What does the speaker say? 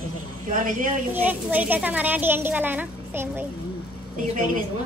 ये वही जैसा हमारे यहाँ DND वाला है ना, सेम वही।